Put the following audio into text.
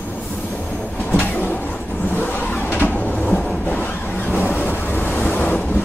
(no speech)